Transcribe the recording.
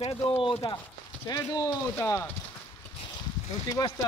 Seduta, seduta! Non ti guastare.